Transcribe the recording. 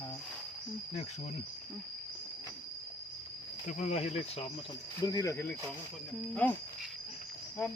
เลข 0 แต่เพิ่นว่าเห็นเลข 3 มาซั่น เบิ่งที่แรกเห็นเลข 3 มาซั่นเนี่ย เอ้า